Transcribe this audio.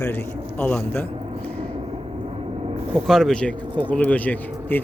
Alanda kokar böcek, kokulu böcek.